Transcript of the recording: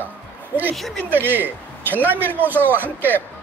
우리 시민들이 전남일보사와 함께.